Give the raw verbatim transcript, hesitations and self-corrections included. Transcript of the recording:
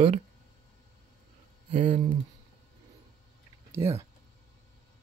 And yeah.